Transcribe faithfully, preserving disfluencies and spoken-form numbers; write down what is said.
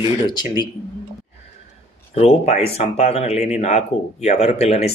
లీడొచ్చింది. రూపాయి సంపాదన లేని నాకు ఎవరు పిల్లని?